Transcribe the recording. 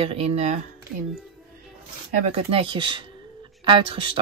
In heb ik het netjes uitgestoken.